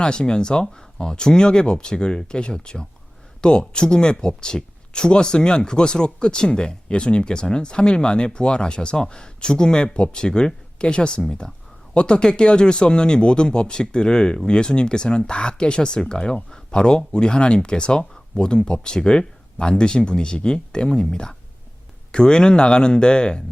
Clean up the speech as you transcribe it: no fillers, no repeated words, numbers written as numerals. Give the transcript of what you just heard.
하시면서 중력의 법칙을 깨셨죠. 또 죽음의 법칙, 죽었으면 그것으로 끝인데 예수님께서는 3일 만에 부활하셔서 죽음의 법칙을 깨셨습니다. 어떻게 깨어질 수 없는 이 모든 법칙들을 우리 예수님께서는 다 깨셨을까요? 바로 우리 하나님께서 모든 법칙을 만드신 분이시기 때문입니다. 교회는 나가는데